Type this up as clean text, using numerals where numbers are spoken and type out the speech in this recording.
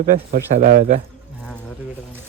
વરસાદ આવે તો. હા.